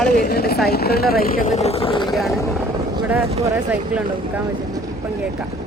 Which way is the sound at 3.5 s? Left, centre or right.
Centre.